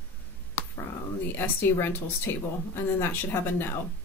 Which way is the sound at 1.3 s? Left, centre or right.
Left.